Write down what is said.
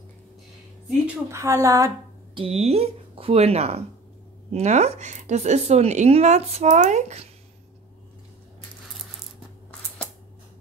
Sitopaladi Kurna. Ne? Das ist so ein Ingwerzeug.